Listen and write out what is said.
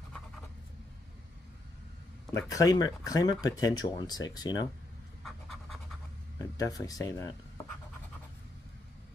Like claimer potential on 6, you know? I'd definitely say that.